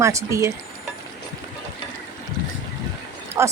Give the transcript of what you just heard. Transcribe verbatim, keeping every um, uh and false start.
মাছ দিয়ে।